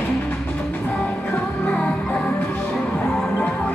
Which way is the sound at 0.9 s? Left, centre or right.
Centre.